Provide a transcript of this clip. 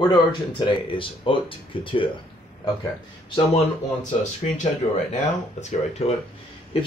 Word origin today is haute couture. Okay, someone wants a screenshot, do it right now. Let's get right to it. If